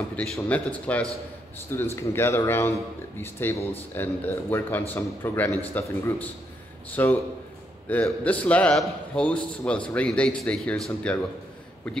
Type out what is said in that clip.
Computational methods class, students can gather around these tables and work on some programming stuff in groups. So this lab hosts, well, it's a rainy day today here in Santiago. What you